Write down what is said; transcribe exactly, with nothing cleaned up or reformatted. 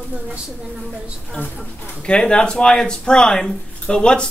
The rest of the numbers are compound. Okay, that's why it's prime. But what's